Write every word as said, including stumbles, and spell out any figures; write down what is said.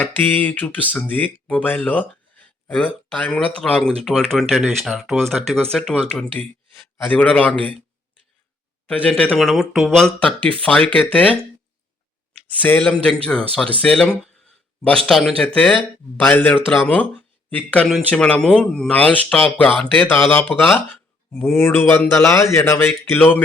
Thirty చూపిస్తుంది మొబైల్లో. Time కూడా రాంగ్ ఉంది, ట్వెల్వ్ ట్వంటీ అని వేసినారు. ట్వెల్వ్ థర్టీకి వస్తే ట్వెల్వ్ ట్వంటీ, అది కూడా రాంగే. ప్రజెంట్ అయితే మనము ట్వెల్వ్ థర్టీ ఫైవ్కి అయితే Salem junction, sorry, Salem bus stand నుంచి అయితే బయలుదేరుతున్నాము. ఇక్కడ నుంచి మనము నాన్ స్టాప్గా, అంటే దాదాపుగా మూడు వందల ఎనభై కిలోమీటర్.